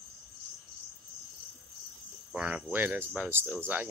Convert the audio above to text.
Far enough away, that's about as still as I